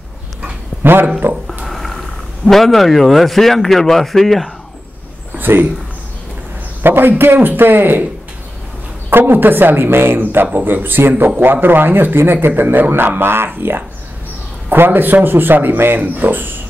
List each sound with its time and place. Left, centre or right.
0.8 s speech: right
1.3 s a sound: centre
1.7 s a sound: centre
2.5 s speech: centre
5.4 s speech: right
6.8 s speech: right
9.1 s a man's voice: right